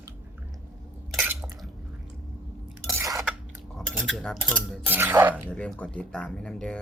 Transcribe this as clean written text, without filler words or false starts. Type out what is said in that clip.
ขอบคุณที่รับชมด้วยจ้า อย่าลืมกดติดตามให้นำเด้อ